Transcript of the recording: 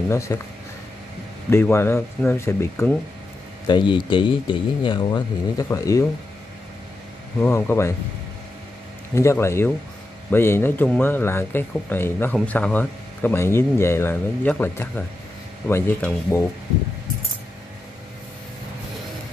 Nó sẽ đi qua nó sẽ bị cứng, tại vì chỉ với nhau á thì nó rất là yếu, đúng không các bạn? Nó rất là yếu. Bởi vì nói chung á là cái khúc này nó không sao hết, các bạn dính về là nó rất là chắc rồi, các bạn chỉ cần buộc.